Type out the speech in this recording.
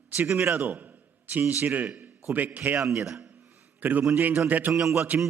지금이라도 진실을 고백해야 합니다. 그리고 문재인 전 대통령과 김.